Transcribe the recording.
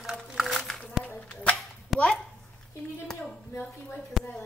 Milky Ways? Because I like those. What? Can you give me a Milky Way? Because I like.